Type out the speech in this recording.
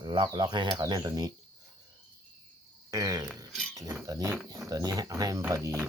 ล็อกให้เขาแน่นตัวนี้ เนี่ยตัวนี้เอาให้มันพอดี